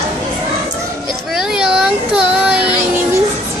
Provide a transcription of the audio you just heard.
It's really a long time.